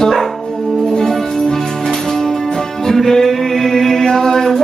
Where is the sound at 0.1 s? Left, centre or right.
Centre.